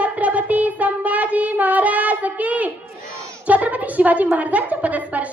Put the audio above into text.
छत्रपती संभाजी महाराज की. छत्रपती शिवाजी महाराजांच्या पदस्पर्श.